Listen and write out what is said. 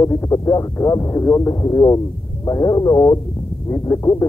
התפתח קרב שריון בשריון. מהר מאוד נדלקו.